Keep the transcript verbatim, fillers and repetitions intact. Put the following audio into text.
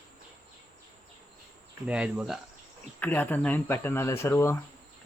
इकडे आहेत बघा, इकडे आता नवीन पॅटर्न आलं सर्व.